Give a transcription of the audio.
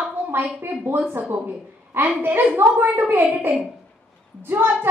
आप वो माइक पे बोल सकोगे and there is no going to be editing. जो आप।